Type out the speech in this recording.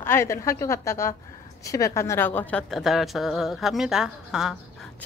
아이들 학교 갔다가 집에 가느라고 저 떠들썩합니다.